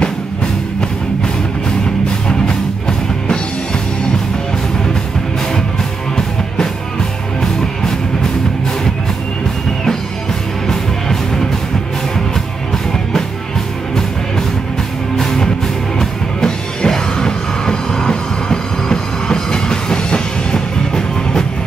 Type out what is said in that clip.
(no speech)